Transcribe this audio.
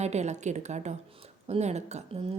ഇളക്കിയെടുക്കാം കേട്ടോ. ഒന്ന് ഇളക്കുക.